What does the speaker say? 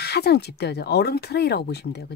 가장 집되어져 얼음 트레이라고 보시면 돼요.